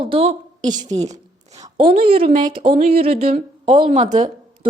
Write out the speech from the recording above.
Oldu? İş fiil. Onu yürümek, onu yürüdüm olmadı.